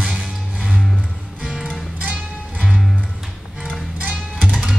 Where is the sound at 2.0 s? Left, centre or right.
Right.